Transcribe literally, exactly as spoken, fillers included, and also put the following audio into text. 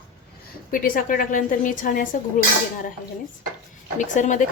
पिठी साखर टाकल्यानंतर मी छान असं घोळून घेणार आहे ह्यानेच मिक्सरमध्ये.